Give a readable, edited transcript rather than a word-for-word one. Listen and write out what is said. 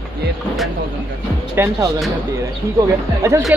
ये 10,000 का। 10,000 का पेयर है, ठीक हो गया। अच्छा, उसके।